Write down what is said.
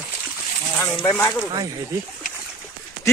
আমি ভাই মা করু। হাই হাই রে।